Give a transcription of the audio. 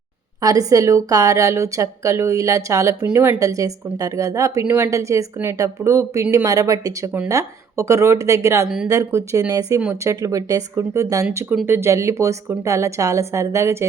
అరిసెలు, కారాలు, చెక్కలు ఇలా చాలా పిండి వంటలు చేసుకుంటారు కదా. ఆ పిండి వంటలు చేసుకునేటప్పుడు పిండి మరబట్టించకుండా ఒక రోటి దగ్గర అందరు కూర్చునేసి ముచ్చట్లు పెట్టేసుకుంటూ, దంచుకుంటూ, జల్లి పోసుకుంటూ అలా చాలా సరదాగా.